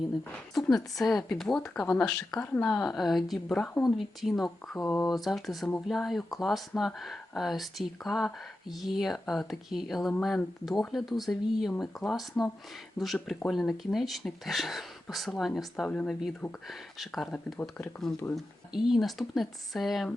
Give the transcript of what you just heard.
Наступне — це підводка, вона шикарна, Deep Brown відтінок, завжди замовляю, класна, стійка, є такий елемент догляду за віями, класно, дуже прикольний накінечник, теж посилання вставлю на відгук. Шикарна підводка, рекомендую. І наступне — це